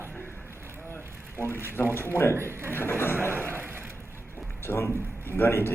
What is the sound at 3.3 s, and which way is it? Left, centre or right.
Slam, right.